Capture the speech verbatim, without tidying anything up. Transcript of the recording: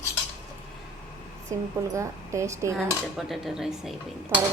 సింపుల్గా, టేస్టీగా అంతే, పొటాటో రైస్ అయిపోయింది. త్వరగా.